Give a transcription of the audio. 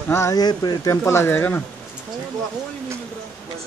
हाँ, ये टेम्पल आ जाएगा ना।